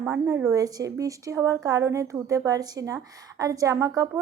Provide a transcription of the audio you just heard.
সামান্য রয়েছে, বৃষ্টি হওয়ার কারণে ধুতে পারছি না। আর জামা কাপড়।